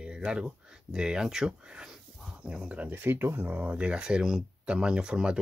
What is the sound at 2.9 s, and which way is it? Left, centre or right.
Speech, right.